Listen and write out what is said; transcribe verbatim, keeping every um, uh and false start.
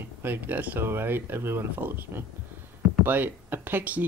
Like, that's alright, everyone follows me. By Apexi.